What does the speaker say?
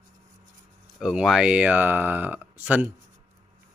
Ở ngoài sân.